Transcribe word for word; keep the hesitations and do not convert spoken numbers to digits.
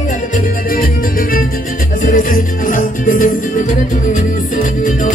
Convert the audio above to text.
Hacer ajá, de que tú eres.